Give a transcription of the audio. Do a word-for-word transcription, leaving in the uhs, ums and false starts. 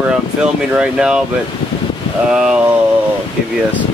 Where I'm filming right now, but I'll give you a